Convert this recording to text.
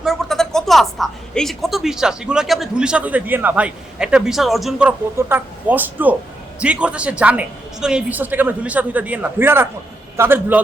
আপনার উপর তাদের কত আস্থা, এই যে কত বিশ্বাস, এগুলোকে আপনি ধূলিসাৎ হইতে দিয়েন না ভাই। একটা বিশ্বাস অর্জন করা কতটা কষ্ট যে করতে সে জানে। সুতরাং এই বিশ্বাসটাকে আপনি ধূলিসাৎ হইতে দিয়েন না, ধরে রাখুন। তাদের।